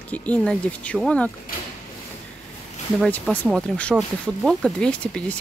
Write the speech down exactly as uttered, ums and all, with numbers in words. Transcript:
И на девчонок. Давайте посмотрим. Шорты, футболка двести пятьдесят.